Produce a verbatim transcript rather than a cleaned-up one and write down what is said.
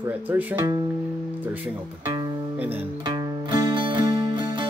Fret third string, third string open. And then.